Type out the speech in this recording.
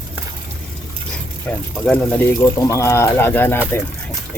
Ayan, pag ano, naligo tong mga alaga natin.